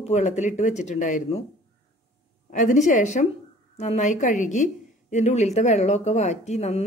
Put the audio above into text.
ഉപ്പുവെള്ളത്തിലിട്ട് വെച്ചിട്ടുണ്ടായിരുന്നു. അതിനുശേഷം നന്നായി കഴുകി ഇതിന്റെ ഉള്ളിലത്തെ വെള്ളമൊക്കെ വാറ്റി.